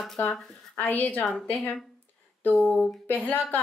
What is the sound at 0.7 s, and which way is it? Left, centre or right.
Speech, left.